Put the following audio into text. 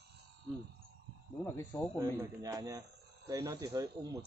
Ừ. Đúng là cái số của mình. Đây mời cả nhà nha. Đây nó chỉ hơi ung một.